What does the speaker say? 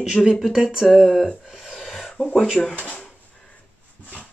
Je vais peut-être... Oh, quoique.